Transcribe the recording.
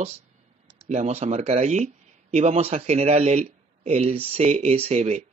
Le vamos a marcar allí y vamos a generar el CSV.